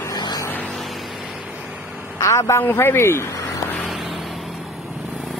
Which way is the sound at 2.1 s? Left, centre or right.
Left.